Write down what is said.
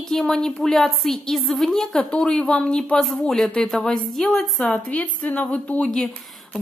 Некие манипуляции извне, которые вам не позволят этого сделать, соответственно, в итоге.